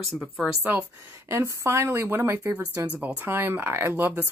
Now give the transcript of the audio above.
But for herself. And finally, one of my favorite stones of all time. I love this.